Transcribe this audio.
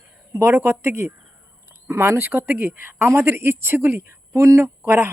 বড় করতে গিয়ে, মানুষ করতে গিয়ে আমাদের ইচ্ছেগুলি পূর্ণ করা।